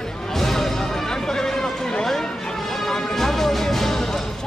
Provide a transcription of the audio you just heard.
Atento que vienen los kilos, ¿eh? Apretando los dientes.